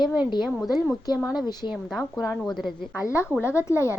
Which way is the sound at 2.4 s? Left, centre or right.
Centre.